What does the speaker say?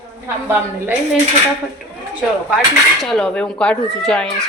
ઠામ બામને લઈ લઈ ફટાફટ. ચલો કાઢું. ચલો, હવે હું કાઢું છું. જો અહીંયા.